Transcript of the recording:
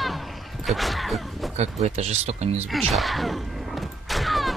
Как бы это жестоко не звучало.